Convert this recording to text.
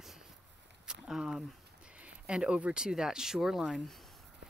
And over to that shoreline.